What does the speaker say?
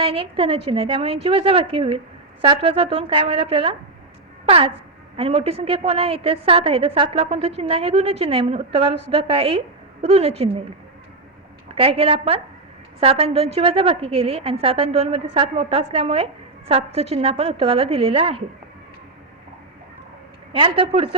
आणि एक धनचिन्ह आहे, त्यामुळे यांची वजाबाकी होईल. 7 वजा 2 काय मिळेल आपल्याला? 5. आणि मोठी संख्या कोण आहे? तर 7 आहे. तर 7ला कोणतं चिन्ह आहे? ऋणचिन्ह आहे. म्हणून उत्तराला सुद्धा काय येईल? ऋणचिन्ह येईल. काय केलं आपण? 7 आणि 2ची वजाबाकी केली आणि 7 आणि 2मध्ये 7 मोठा असल्यामुळे 7चं चिन्ह आपण उत्तराला दिलेलं आहे. यानंतर पुढचं.